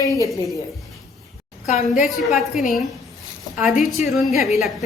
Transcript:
घेतलेली आहे. कांद्याची पात की नाही आधी चिरून घ्यावी लागते.